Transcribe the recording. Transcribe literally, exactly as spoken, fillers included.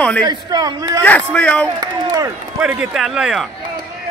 On, Lee. Stay strong, Leo. Yes, Leo. Good work. Way to get that layup.